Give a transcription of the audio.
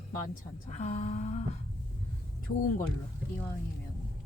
많지 않잖아. 아. 좋은 걸로 이왕이면.